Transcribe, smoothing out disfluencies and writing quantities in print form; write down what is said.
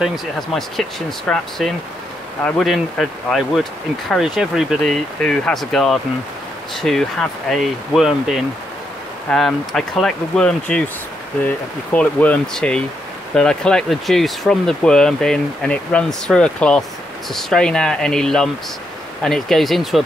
Things. It has my kitchen scraps in. I would encourage everybody who has a garden to have a worm bin. I collect the worm juice, you call it worm tea, but I collect the juice from the worm bin and it runs through a cloth to strain out any lumps, and it goes into a